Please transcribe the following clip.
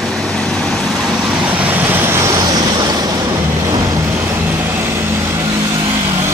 (no speech)